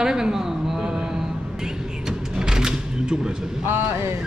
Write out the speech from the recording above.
800만 원. 와. 이쪽으로 하셔야 돼요? 아, 예.